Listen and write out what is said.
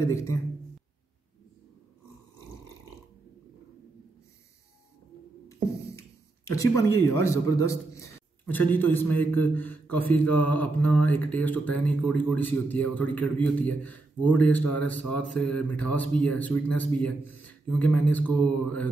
देखते हैं। अच्छी बन गई यार, ज़बरदस्त। अच्छा जी, तो इसमें एक कॉफ़ी का अपना एक टेस्ट होता है, नहीं कोड़ी कोड़ी सी होती है, वो थोड़ी कड़वी होती है, वो टेस्ट आ रहा है, साथ से मिठास भी है, स्वीटनेस भी है, क्योंकि मैंने इसको।